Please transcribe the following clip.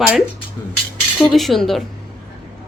পারেন, খুবই সুন্দর।